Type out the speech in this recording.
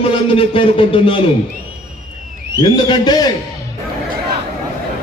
మిమ్మల్ని కోరుకుంటున్నాను. ఎందుకంటే.